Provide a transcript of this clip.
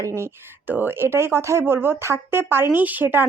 পারিনি। তো এটাই কথাই বলবো, থাকতে পারিনি সেটা।